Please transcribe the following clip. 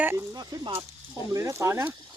ดินก็ขึ้นมาผมเลยนะตานะ